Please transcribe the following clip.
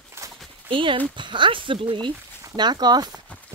And possibly knock off